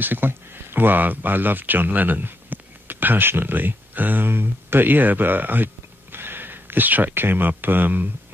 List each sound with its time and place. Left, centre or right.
0.0 s speech: right